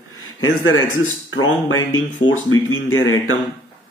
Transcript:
Hence there exists strong binding force between their atom.